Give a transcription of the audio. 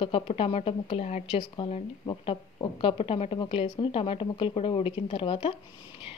Cup టమాటా ముక్కలు add చేసుకోవాలండి. ఒక కప్పు టమాటా ముక్కలు వేసుకుని టమాటా ముక్కలు కూడా ఉడికిన తర్వాత.